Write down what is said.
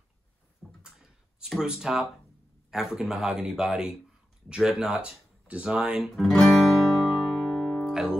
Spruce top, African mahogany body, dreadnought design. I